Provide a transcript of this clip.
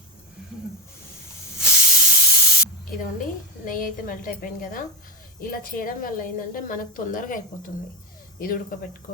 ఇదండి నెయ్యి అయితే మెల్ట్ అయిపోయింది కదా. ఇలా చేయడం వల్ల ఏంటంటే మనకు తొందరగా అయిపోతుంది ఇది ఉడకబెట్టుకో.